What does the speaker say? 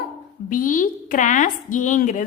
B cross ஏங்கிறது.